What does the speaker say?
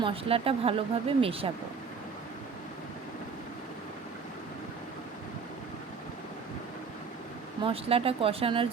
মশলাটা ভালোভাবে মেশাবো। মশলাটা কষানোর।